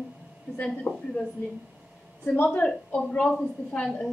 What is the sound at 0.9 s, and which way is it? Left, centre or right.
Speech, left.